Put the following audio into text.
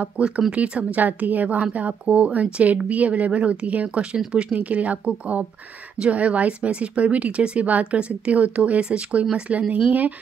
आपको कंप्लीट समझ आती है। वहाँ पे आपको चैट भी अवेलेबल होती है क्वेश्चन पूछने के लिए, आपको आप जो है वॉइस मैसेज पर भी टीचर से बात कर सकते हो, तो ऐसा कोई मसला नहीं है।